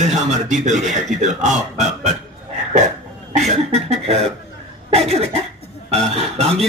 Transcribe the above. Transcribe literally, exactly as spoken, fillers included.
हमारे जीते रहो बेटा, जीते रहो। आओ, आओ, बैठो। बैठो बेटा। राम जी।